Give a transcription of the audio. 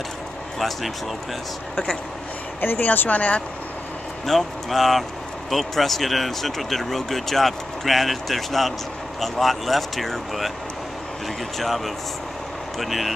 Last name's Lopez. Okay. Anything else you want to add? No. Both Prescott and Central did a real good job. Granted, there's not a lot left here, but did a good job of putting in.